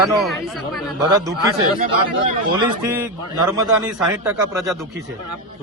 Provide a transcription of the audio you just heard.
બધા દુખી છે. પોલીસથી નર્મદાની 60% પ્રજા દુખી છે.